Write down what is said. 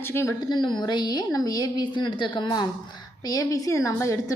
வெட்டுத்துண்டு முறையே நம்ம ஏபிசின்னு எடுத்துருக்கோமா? இப்போ ஏபிசி இதை நம்ம எடுத்து.